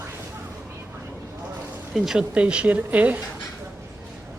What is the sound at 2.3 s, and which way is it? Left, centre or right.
Speech, centre.